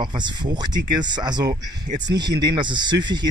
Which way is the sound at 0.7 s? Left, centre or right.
Right.